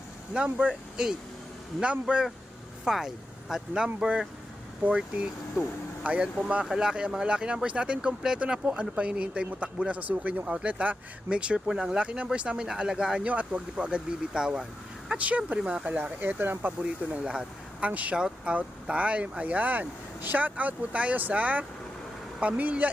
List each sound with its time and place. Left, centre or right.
0.3 s speech: right
2.8 s speech: centre
5.6 s speech: right
6.7 s speech: centre; by 10.4 s right
10.4 s speech: centre
10.7 s speech: right
13.2 s speech: right; by 14.7 s centre
15.2 s speech: right
15.9 s speech: right
17.2 s speech: right